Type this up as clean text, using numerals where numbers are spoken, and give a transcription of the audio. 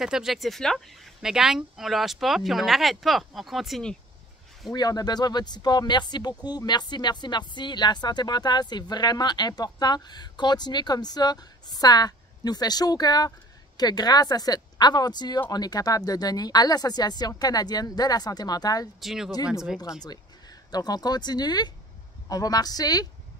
Cet objectif-là. Mais gang, on lâche pas, puis on n'arrête pas, on continue. Oui, on a besoin de votre support. Merci beaucoup. Merci, merci, merci. La santé mentale, c'est vraiment important. Continuez comme ça. Ça nous fait chaud au cœur que grâce à cette aventure, on est capable de donner à l'Association canadienne de la santé mentale du Nouveau-Brunswick. Donc, on continue. On va marcher.